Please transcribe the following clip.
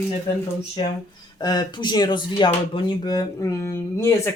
Będą się później rozwijały, bo niby nie jest.